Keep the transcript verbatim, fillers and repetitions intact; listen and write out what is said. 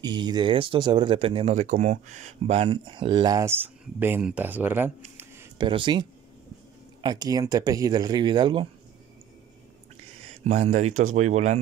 Y de esto, a ver, dependiendo de cómo van las ventas, ¿verdad? Pero sí, aquí en Tepeji del Río Hidalgo, mandaditos voy volando.